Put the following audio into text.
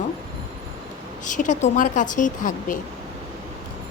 সেটা তোমার কাছেই থাকবে।